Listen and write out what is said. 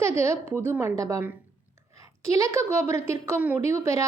அடுத்தது புது மண்டபம். கிழக்கு கோபுரத்திற்கும் முடிவு பெற.